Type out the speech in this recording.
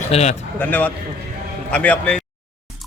धन्यवाद. धन्यवाद. आम्ही आपले.